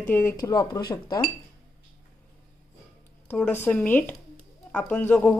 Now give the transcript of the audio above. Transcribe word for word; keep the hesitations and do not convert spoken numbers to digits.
ते देखील वापरू शकता. थोडंसं मीठ, आपण जो गहू.